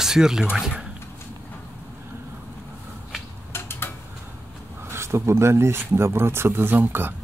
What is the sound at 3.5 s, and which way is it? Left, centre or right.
Tick-tock, left.